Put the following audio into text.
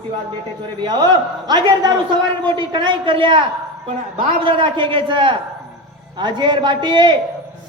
वात बेटे छोरे भियाओ, आजेर दारू सवारेर बोटी कनाई करल्या, पण बाप दादा केगेच, आजेर बाटी।